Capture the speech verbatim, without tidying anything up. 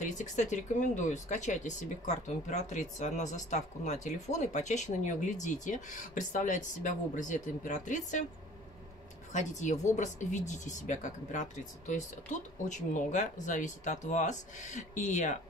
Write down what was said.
Кстати, рекомендую, скачайте себе карту императрицы на заставку на телефон и почаще на нее глядите. Представляйте себя в образе этой императрицы, входите ее в образ, ведите себя как императрица. То есть тут очень много зависит от вас. И